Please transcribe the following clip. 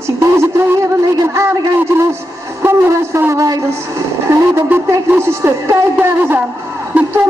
Deze twee heren liggen een aardig eindje los van de rest van de rijders. En let op dit technische stuk. Kijk daar eens aan. Die Tom.